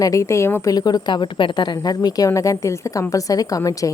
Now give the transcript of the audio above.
అడిగితే ఏమో పెళ్లి కొడుకు కాబట్టి పెడతారంటున్నారు. మీకేమన్నా కానీ తెలిస్తే కంపల్సరీ కామెంట్ చేయండి.